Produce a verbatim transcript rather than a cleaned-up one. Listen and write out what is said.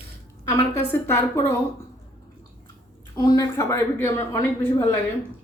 আমার কাছে তারপরও অন্যের খাবারের ভিডিও আমার অনেক বেশি ভালো লাগে।